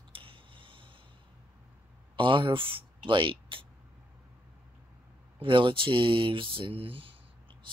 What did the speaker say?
All her, like, relatives and